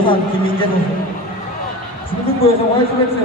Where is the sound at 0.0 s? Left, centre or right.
Centre.